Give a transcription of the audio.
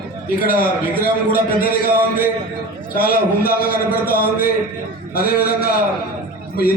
ఇక్కడ విగ్రహం కూడా పెద్దదిగా ఉంది, చాలా హుందాగా కనపడతా ఉంది. అదేవిధంగా.